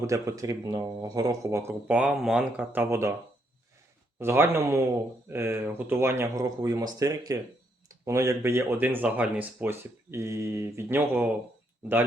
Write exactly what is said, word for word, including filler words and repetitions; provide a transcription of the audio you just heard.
Буде потрібно горохова крупа, манка та вода. В загальному е, готування горохової мастирки, воно якби є один загальний спосіб, і від нього далі.